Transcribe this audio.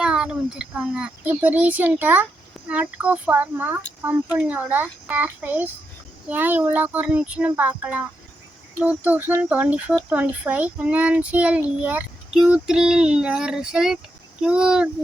ஆரம்பிச்சிருக்காங்க. இப்போ ரீசெண்டாக நாட்கோ ஃபார்மா கம்பெனியோட ஷேர் ப்ரைஸ் ஏன் இவ்வளோ குறைஞ்சிச்சுன்னு பார்க்கலாம். 2024-25 financial year Q3 result Q.